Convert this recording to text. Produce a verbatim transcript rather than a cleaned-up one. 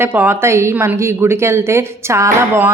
పోతాయి మనకి ఈ గుడికి వెళ్తే చాలా బాగుంది.